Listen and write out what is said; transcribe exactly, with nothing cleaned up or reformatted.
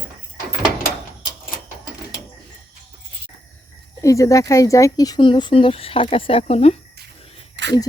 এই যে দেখাই যায় কি সুন্দর সুন্দর শাক আছে এখনো। এই যে।